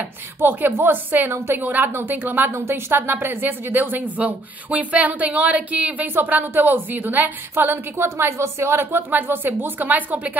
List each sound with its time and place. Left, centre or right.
0.4 s a woman's voice: right